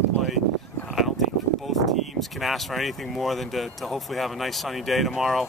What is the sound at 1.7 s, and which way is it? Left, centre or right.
Speech, centre.